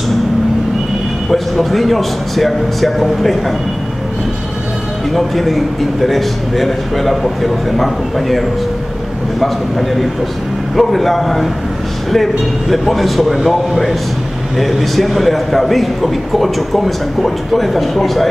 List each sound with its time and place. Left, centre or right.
1.3 s a man's voice: centre
5.1 s a man's voice: centre